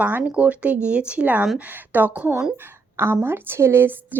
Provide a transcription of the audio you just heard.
পান করতে গিয়েছিলাম, তখন আমার ছেলের স্ত্রী।